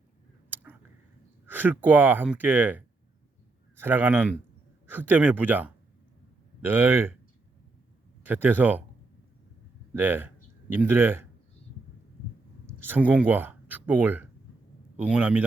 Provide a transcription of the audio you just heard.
흙과 함께 살아가는 흙댐의 부자, 늘 곁에서 네, 님들의 성공과 축복을 응원합니다.